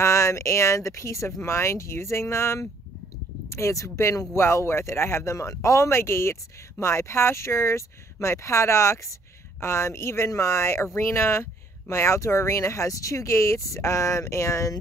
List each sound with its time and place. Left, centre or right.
0.0 s speech: left